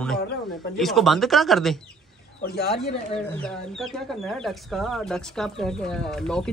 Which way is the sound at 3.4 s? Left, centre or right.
Centre.